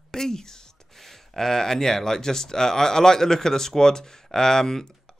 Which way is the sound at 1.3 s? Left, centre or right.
Centre.